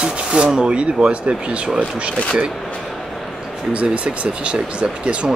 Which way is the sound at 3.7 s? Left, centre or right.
Right.